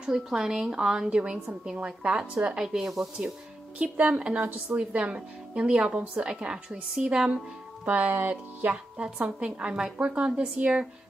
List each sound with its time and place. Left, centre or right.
0.0 s speech: centre
1.1 s speech: right
3.7 s speech: right
8.1 s speech: right
9.4 s speech: centre